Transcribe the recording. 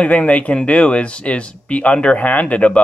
Only thing they can do is be underhanded about.